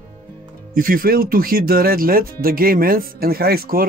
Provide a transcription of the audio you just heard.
If you fail to hit the red LED, the game ends and high score